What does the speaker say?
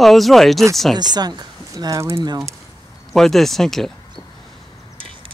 I was right, it did sink. The sunk the windmill. Why'd they sink it?